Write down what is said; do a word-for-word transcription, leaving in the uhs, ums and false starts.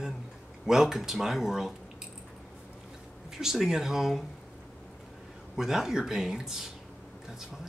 Welcome to my world. If you're sitting at home without your paints, that's fine.